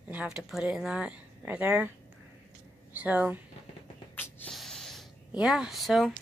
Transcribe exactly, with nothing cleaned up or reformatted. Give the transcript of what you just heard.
and have to put it in that right there. So, yeah, so.